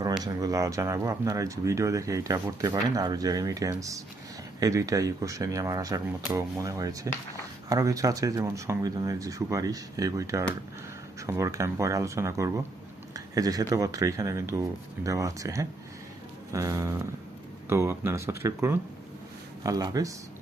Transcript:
ইনফরমেশনগুলো জানাবো। আপনারা এই যে ভিডিও দেখে এইটা পড়তে পারেন, আর যে রেমিটেন্স, এই দুইটাই কোশ্চেনই আমার আসার মতো মনে হয়েছে। আরও কিছু আছে, যেমন সংবিধানের যে সুপারিশ, এই বইটার সম্পর্কে আমি পরে আলোচনা করব। এই যে শ্বেতপত্র এখানে কিন্তু দেওয়া আছে। হ্যাঁ, তো আপনারা সাবস্ক্রাইব করুন। আল্লাহ হাফেজ।